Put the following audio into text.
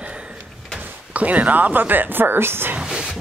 Clean it off a bit first.